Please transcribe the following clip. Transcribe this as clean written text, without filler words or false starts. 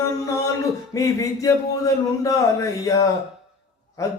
మీ విద్య బోధలుండాలయ్యా.